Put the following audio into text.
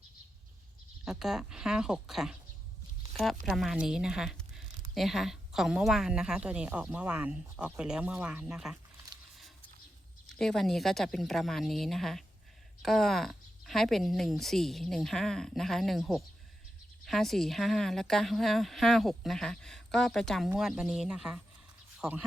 แล้วก็56ค่ะ ก็ประมาณนี้นะคะ นี่ค่ะ ของเมื่อวานนะคะ ตัวนี้ออกเมื่อวานออกไปแล้วเมื่อวานนะคะ เลขวันนี้ก็จะเป็นประมาณนี้นะคะ ก็ให้เป็น14 15นะคะ16 54 55แล้วก็5 56นะคะ ก็ประจำงวดวันนี้นะคะ ของ